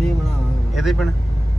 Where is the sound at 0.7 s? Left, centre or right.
Centre.